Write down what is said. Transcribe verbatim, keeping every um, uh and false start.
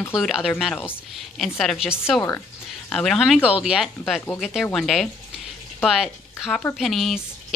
Include other metals instead of just silver. Uh, we don't have any gold yet, but we'll get there one day. But copper pennies.